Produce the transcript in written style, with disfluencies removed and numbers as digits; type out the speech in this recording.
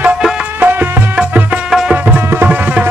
(no speech)